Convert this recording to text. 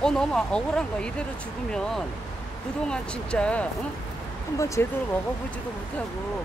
너무 억울한 거야. 이대로 죽으면 그동안 진짜 한번 제대로 먹어보지도 못하고.